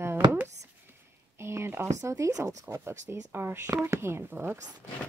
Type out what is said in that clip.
Those. And also these old school books. These are shorthand books.